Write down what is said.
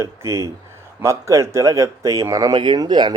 மக்கள் திலகத்தை மனமகிழ்ந்து.